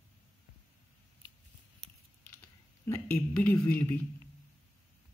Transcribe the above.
The FBD will be.